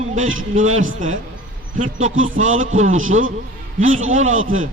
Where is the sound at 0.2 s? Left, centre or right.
Right.